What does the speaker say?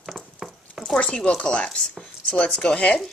Of course, he will collapse. So let's go ahead.